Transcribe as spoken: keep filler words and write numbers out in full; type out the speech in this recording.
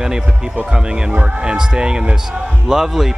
Many of the people coming and work and staying in this lovely.